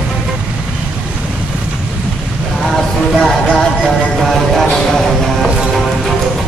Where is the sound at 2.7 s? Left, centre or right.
Centre.